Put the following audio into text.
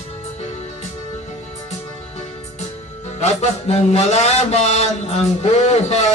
Dapat mong malaman ang buhay.